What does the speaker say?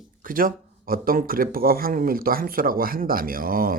그죠? 어떤 그래프가 확률 밀도 함수라고 한다면.